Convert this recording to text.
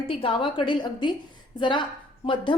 ती गावाकडील अगदी जरा मध्यम.